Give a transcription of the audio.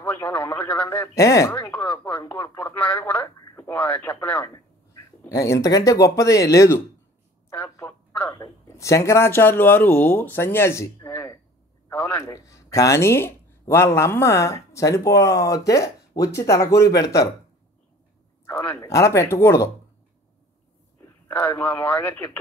ఉండదు కదండి. ఇంకో పుడుతున్నారని కూడా చెప్పలేమండి. ఇంతకంటే గొప్పది లేదు. శంకరాచార్యులు వారు సన్యాసి. అవునండి. కానీ వాళ్ళ అమ్మ చనిపోతే వచ్చి తలకొరివి పెడతారు. అవునండి. అలా పెట్టకూడదు. మా మామయ్య గారు.